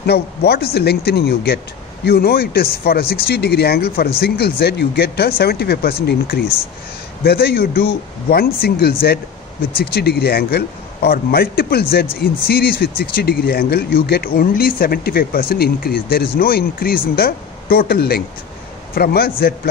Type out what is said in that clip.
Now, what is the lengthening you get? You know it is for a 60-degree angle, for a single Z, you get a 75% increase. Whether you do one single Z with 60-degree angle or multiple Zs in series with 60-degree angle, you get only 75% increase. There is no increase in the total length from a Z plus.